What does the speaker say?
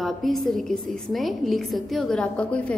आप भी इस तरीके से इसमें लिख सकते हो। अगर आपका कोई।